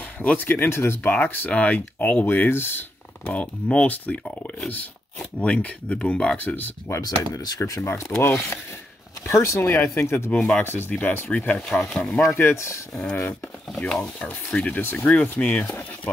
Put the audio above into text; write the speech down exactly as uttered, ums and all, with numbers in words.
Let's get into this box. I always, well, mostly always, link the Boombox's website in the description box below. Personally, I think that the Boombox is the best repack product on the market. Uh, you all are free to disagree with me, but